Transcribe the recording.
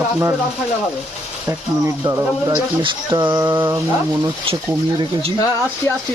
আপনার এক মিনিট দাঁড়াও, ব্রাইটনেসটা আমি মনে হচ্ছে কমিয়ে রেখেছি। হ্যাঁ, আসছি আসছি।